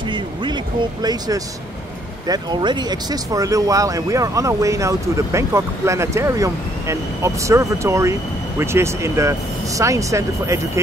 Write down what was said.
Really cool places that already exist for a little while, and we are on our way now to the Bangkok Planetarium and Observatory, which is in the Science Center for Education.